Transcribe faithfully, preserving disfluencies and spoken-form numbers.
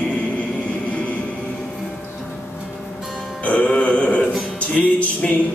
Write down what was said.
Earth, teach me.